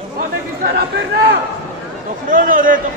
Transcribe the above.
Πάμε Χριστάρα, περνά! Το χρόνο ρε, το